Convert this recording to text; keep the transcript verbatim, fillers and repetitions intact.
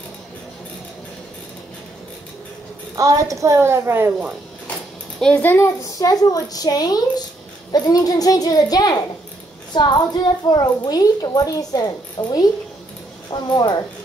I'll have to play whatever I want. Because then the schedule would change, but then you can change it again. So I'll do that for a week. What do you think? A week? Or more?